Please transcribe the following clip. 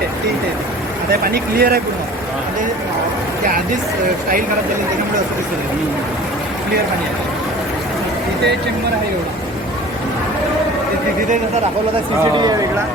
ते इथे आता हे पाणी क्लिअर आहे पूर्ण. म्हणजे ते आधीच स्टाईल खराब झाली, त्याच्यामुळे असं दिसत. क्लिअर पाणी आहे. इथे चेंबर आहे एवढा. तिथे जसा दाखवला होता CCTV वेगळा.